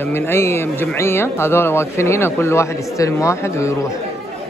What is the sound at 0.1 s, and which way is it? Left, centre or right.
Speech, centre.